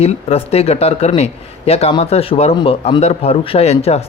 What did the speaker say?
रस्ते गटार करणे या कामाचा शुभारंभ आमदार फारुख शाह यांच्या.